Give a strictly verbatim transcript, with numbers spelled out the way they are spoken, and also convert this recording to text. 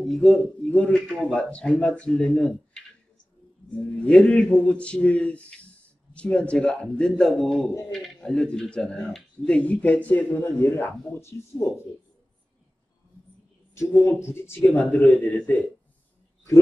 이거, 이거를 또 잘 맞추려면, 음, 얘를 보고 칠, 치면 제가 안 된다고 네. 알려드렸잖아요. 근데 이 배치에서는 얘를 안 보고 칠 수가 없어요. 두 공을 부딪히게 만들어야 되는데.